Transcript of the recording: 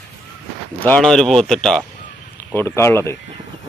ഇതാണ് ഒരു പോത്തിട്ടാ കൊടുക്കാനുള്ളത്.